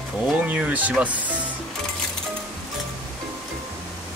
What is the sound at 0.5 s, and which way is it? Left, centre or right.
Speech, centre.